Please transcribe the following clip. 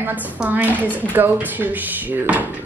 Let's find his go-to shoes.